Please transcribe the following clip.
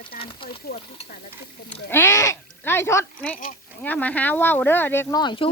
อาจารย์ค่อยคั่วพริกสารพริกพรมแดง เอ๊ะ ไลฟ์สดนี่ อย่ามาหาเว้าเด้อเด็กน้อยชู